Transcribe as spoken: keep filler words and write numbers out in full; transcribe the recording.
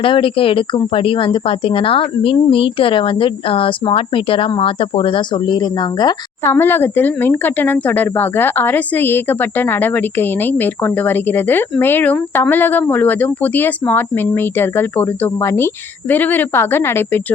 நடவடிக்கை எடுக்கும்படி வந்து பார்த்திங்கன்னா மின் மீட்டரை வந்து ஸ்மார்ட் மீட்டராக மாற்ற போகிறதா சொல்லியிருந்தாங்க. தமிழகத்தில் மின் கட்டணம் தொடர்பாக அரசு ஏகப்பட்ட நடவடிக்கையினை மேற்கொண்டு வருகிறது. மேலும் தமிழகம் முழுவதும் புதிய ஸ்மார்ட் மின் மீட்டர்கள் பொருத்தும் பணி விறுவிறுப்பாக நடைபெற்று.